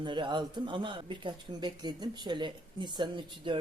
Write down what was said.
Aldım ama birkaç gün bekledim. Şöyle Nisan'ın 3'ü 4'ü.